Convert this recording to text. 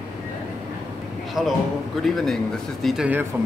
Hello, good evening. This is Dieter here from